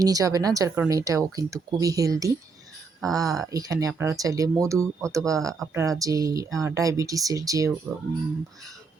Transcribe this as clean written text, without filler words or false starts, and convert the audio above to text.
যাবে না, যার কারণে এটাও কিন্তু খুবই হেলদি। এখানে আপনারা চাইলে মধু অথবা আপনারা যেই ডায়াবেটিসের যে